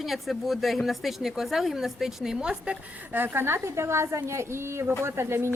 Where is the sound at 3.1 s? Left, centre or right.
Right.